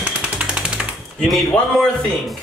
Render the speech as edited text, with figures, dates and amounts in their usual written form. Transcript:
You need one more thing.